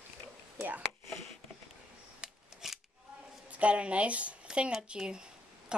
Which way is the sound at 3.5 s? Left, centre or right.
Right.